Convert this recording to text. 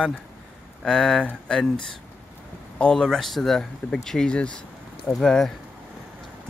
And all the rest of the big cheeses of the